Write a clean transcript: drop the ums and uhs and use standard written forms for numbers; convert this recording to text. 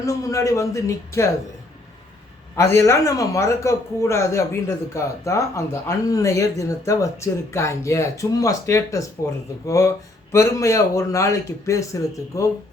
முன்னாடி வந்து நிற்காது. அதையெல்லாம் நம்ம மறக்கக்கூடாது அப்படின்றதுக்காகத்தான் அந்த அன்னையர் தினத்தை வச்சுருக்காங்க. சும்மா ஸ்டேட்டஸ் போடுறதுக்கோ பெருமையாக ஒரு நாளைக்கு பேசுகிறதுக்கோ.